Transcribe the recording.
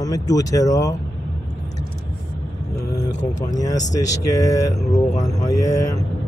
دوترا کمپانی هستش که روغن های.